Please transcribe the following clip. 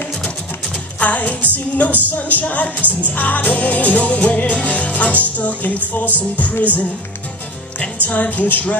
I ain't seen no sunshine since I don't know when. I'm stuck in Folsom Prison, and time can track.